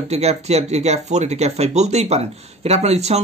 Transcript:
এটাকে F3, এটাকে F4, এটাকে F5 বলতেই পারেন, এটা আপনার ইচ্ছা।